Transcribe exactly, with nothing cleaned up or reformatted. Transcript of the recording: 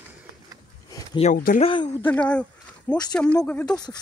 Я удаляю, удаляю. Может, я много видосов.